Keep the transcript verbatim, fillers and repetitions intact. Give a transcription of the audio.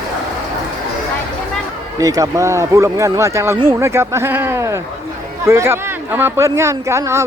นี่กลับมาผู้ร่วมงานมาจากละงูนะครับ เพื่อครับเอามาเปิดงานกันเอา